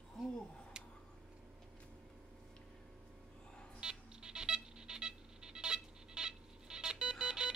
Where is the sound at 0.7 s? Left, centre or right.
Centre.